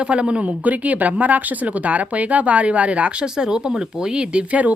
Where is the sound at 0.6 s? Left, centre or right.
Right.